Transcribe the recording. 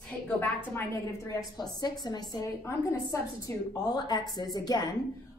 Go back to my negative 3x plus 6, and I say, I'm going to substitute all x's again.